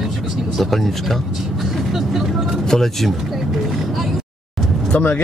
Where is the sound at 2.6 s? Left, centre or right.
Centre.